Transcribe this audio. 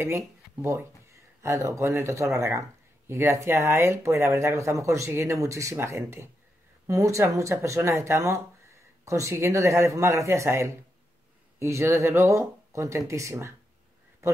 Bien, voy con el doctor Barragán. Y gracias a él, pues la verdad que lo estamos consiguiendo muchísima gente. Muchas, muchas personas estamos consiguiendo dejar de fumar gracias a él. Y yo, desde luego, contentísima.